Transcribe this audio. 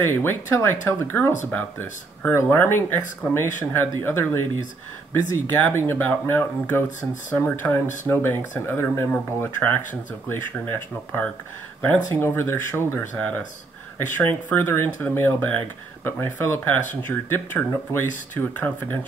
Wait till I tell the girls about this. Her alarming exclamation had the other ladies busy gabbing about mountain goats and summertime snowbanks and other memorable attractions of Glacier National Park, glancing over their shoulders at us. I shrank further into the mailbag, but my fellow passenger dipped her voice to a confidential.